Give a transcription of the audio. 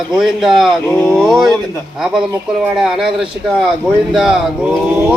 గోవింద గోవింద. ఆపద మొక్కులవాడ అనాథ రక్షక గోవింద.